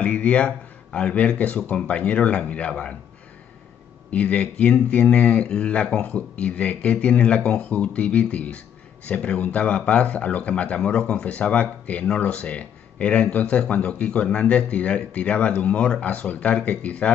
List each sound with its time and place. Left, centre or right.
0.0 s speech: left
4.1 s speech: left